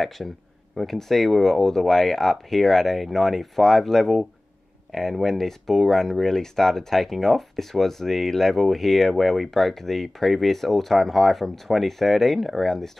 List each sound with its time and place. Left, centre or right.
0.2 s speech: centre